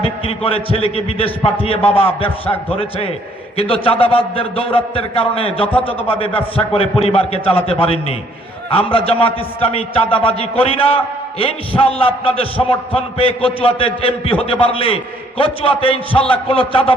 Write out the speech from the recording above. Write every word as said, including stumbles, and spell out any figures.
বিক্রি করে ছেলেকে বিদেশ পাঠিয়ে বাবা ব্যবসা ধরেছে, কিন্তু চাঁদাবাজদের দৌরাত্ম্যের কারণে যথাযথভাবে ব্যবসা করে পরিবারকে চালাতে পারেননি। আমরা জামাত ইসলামী চাঁদাবাজি করি না। ইনশাল্লাহ আপনাদের সমর্থন পেয়ে কচুয়াতে এমপি হতে পারলে কচুয়াতে ইনশাল্লাহ কোনো চাঁদা।